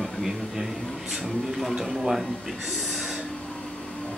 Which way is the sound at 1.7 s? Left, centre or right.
Centre.